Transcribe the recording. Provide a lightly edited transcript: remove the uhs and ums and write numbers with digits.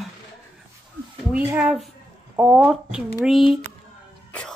We have all three.